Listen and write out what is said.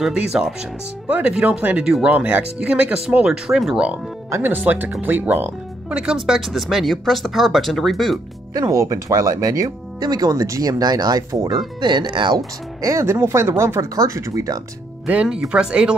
Of these options. But if you don't plan to do ROM hacks, you can make a smaller trimmed ROM. I'm going to select a complete ROM. When it comes back to this menu, press the power button to reboot. Then we'll open Twilight menu. Then we go in the GM9i folder, then out, and then we'll find the ROM for the cartridge we dumped. Then you press A to